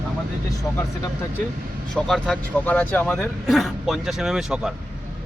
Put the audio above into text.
আমাদের যে সকার সেট থাকছে, সকার আছে আমাদের 50 mm এর সকার।